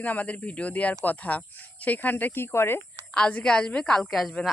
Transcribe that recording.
আমাদের ভিডিও দেওয়ার কথা, সেইখানটা কি করে, আজকে আসবে কালকে আসবে না।